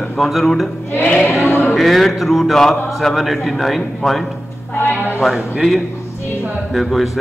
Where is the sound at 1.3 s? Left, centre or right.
Left.